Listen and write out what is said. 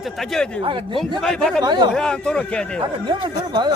따져야 돼요. 돈 그만이 받아먹고 왜 안 도록 해야 돼요? 아까 내 말 들어봐요.